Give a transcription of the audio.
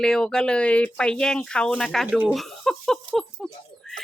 ร็วก็เลยไปแย่งเขานะคะ ดู